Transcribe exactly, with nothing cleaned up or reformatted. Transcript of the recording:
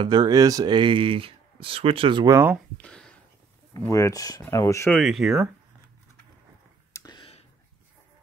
There is a switch as well, which I will show you here.